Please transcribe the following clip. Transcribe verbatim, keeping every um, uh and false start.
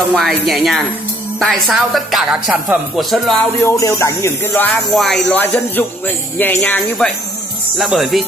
Ngoài nhẹ nhàng. Tại sao tất cả các sản phẩm của Sơn Loa Audio đều đánh những cái loa ngoài, loa dân dụng nhẹ nhàng như vậy? Là bởi vì